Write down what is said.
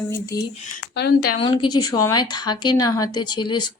আমি দিই, কারণ তেমন কিছু সময় থাকে না হাতে, ছেলে।